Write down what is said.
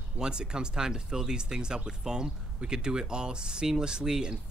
Once it comes time to fill these things up with foam, we could do it all seamlessly and